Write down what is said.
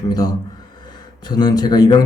입니다. 저는 제가 입영.